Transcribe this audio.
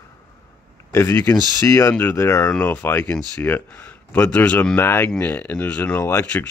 If you can see under there, I don't know if I can see it, but there's a magnet and there's an electric